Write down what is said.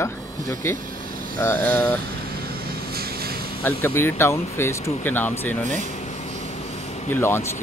जो कि अल Kabir town phase 2 के नाम से इन्होंने ये लॉन्च किया।